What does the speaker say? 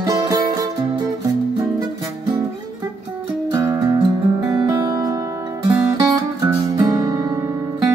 (no speech)